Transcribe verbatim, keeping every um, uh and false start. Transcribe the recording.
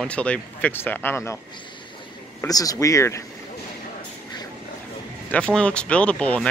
Until they fix that. I don't know. But this is weird. Definitely looks buildable in there.